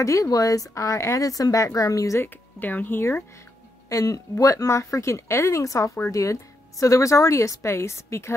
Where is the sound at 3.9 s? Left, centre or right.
Left.